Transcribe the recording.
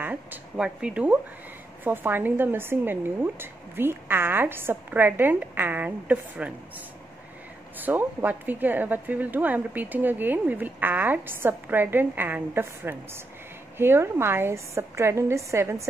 What we do for finding the missing minute, we add subtrahend and difference. So what we will do, I am repeating again, we will add subtrahend and difference. Here my subtrahend is 7.